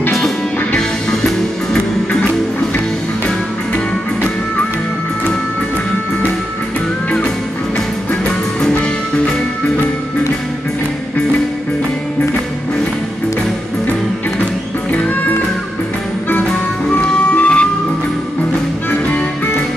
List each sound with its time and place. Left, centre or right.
3.7 s music: left
8.1 s music: centre
17.4 s music: left
18.9 s music: left